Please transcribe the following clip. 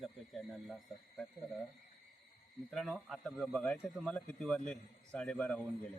आपल्या चॅनलला सबस्क्राईब करा. मित्रांनो, आता बघायचं तुम्हाला किती वाजले? 12:30 होऊन गेले.